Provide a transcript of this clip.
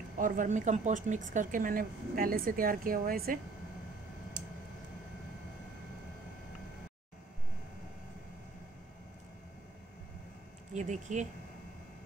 और vermi compost mix करके मैंने पहले से तैयार किया हुआ है इसे। ये देखिए।